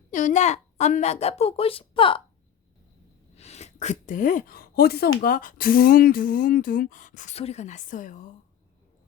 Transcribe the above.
누나, 엄마가 보고 싶어. 그때 어디선가 둥둥둥 북소리가 났어요.